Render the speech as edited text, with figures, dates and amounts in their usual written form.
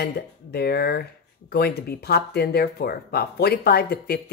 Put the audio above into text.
And they're going to be popped in there for about 45 to 50